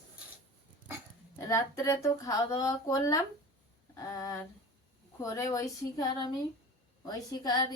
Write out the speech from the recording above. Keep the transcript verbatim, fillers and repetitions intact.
রাত্রে তো খাওয়া দাওয়া করলাম, আর করে ঐশিকার আমি ঐশিকার।